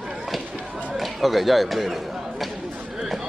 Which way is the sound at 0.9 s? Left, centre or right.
Centre.